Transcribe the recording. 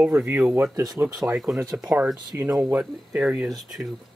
Overview of what this looks like when it's apart, so you know what areas to